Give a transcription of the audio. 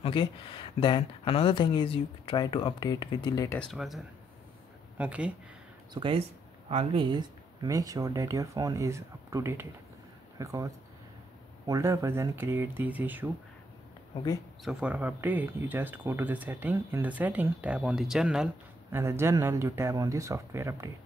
Okay, then another thing is you try to update with the latest version. Okay, so guys, always make sure that your phone is up to date, because older version create these issue. Okay, so for update you just go to the setting. In the setting, tap on the general, and the general you tap on the software update.